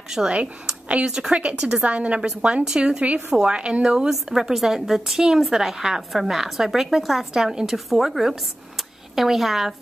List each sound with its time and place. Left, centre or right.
0.3 s a woman's voice: right
3.0 s a woman's voice: right; by 9.8 s centre